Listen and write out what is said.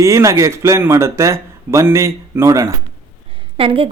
ಕ್ಲೀನಾಗಿ ಎಕ್ಸ್ಪ್ಲೈನ್ ಮಾಡುತ್ತೆ. ಬನ್ನಿ ನೋಡೋಣ. ನನಗೆ.